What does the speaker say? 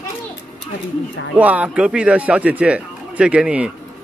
哇，隔壁的小姐姐借给你。